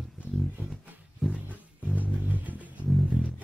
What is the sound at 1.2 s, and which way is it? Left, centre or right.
Roaring cats, right.